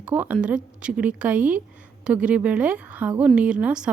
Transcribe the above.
ಅಂದರೆ ಚಿಗಡಿಕಾಯಿ, ತೊಗರಿಬೇಳೆ ಹಾಗೂ ನೀರನ್ನ.